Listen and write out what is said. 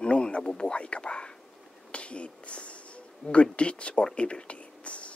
Nung nabubuhay ka pa. Deeds. Good deeds or evil deeds.